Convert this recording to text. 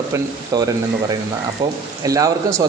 തോരൻ എന്ന് പറയുന്നത്. അപ്പോൾ എല്ലാവർക്കും.